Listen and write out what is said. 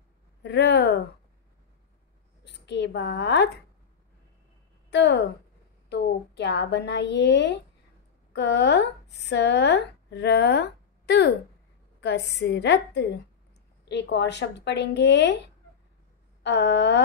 र, उसके बाद त। तो क्या बनाइए? क स र त, कसरत। एक और शब्द पढ़ेंगे। अ।